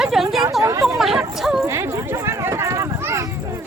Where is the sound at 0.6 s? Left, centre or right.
Right.